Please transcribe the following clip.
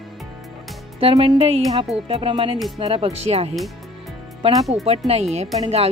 तर मंडळी, हा पोपटाप्रमाणे दिसणारा पक्षी आहे, पण हा पोपट नाही आहे, पण गावी.